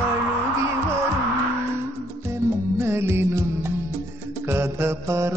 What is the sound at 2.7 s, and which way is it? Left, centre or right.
Music, right.